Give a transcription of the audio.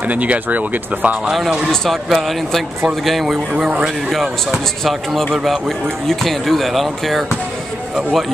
And then you guys were able to get to the foul line. I don't know. We just talked about it. I didn't think before the game we weren't ready to go. So I just talked to him a little bit about you can't do that. I don't care what.